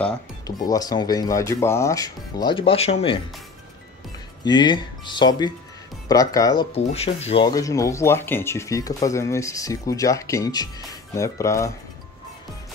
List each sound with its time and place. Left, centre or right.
0.5 s speech: centre
4.5 s speech: centre